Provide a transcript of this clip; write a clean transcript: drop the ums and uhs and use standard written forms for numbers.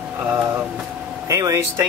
Anyways, thank